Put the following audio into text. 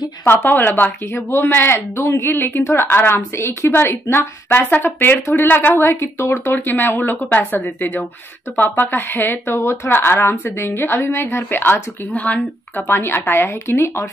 पापा वाला बाकी है वो मैं दूंगी, लेकिन थोड़ा आराम से। एक ही बार इतना पैसा का पेड़ थोड़ी लगा हुआ है कि तोड़ तोड़ के मैं वो लोग को पैसा देते जाऊं। तो पापा का है तो वो थोड़ा आराम से देंगे। अभी मैं घर पे आ चुकी हूँ, धान का पानी अटाया है कि नहीं और।